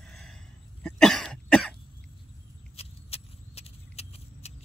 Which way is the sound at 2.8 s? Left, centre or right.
Left.